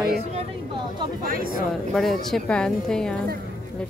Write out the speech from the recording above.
और बड़े अच्छे पैन थे यहाँ।